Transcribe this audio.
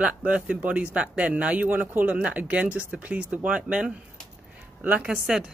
Black birthing bodies back then. Now you want to call them that again just to please the white men? Like I said,